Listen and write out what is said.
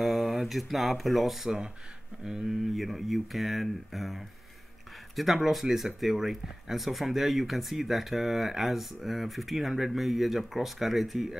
जितना आप loss you can जितना आप लॉस ले सकते हो, right. And so from there you can see that as 1500 में ये जब क्रॉस कर रही थी।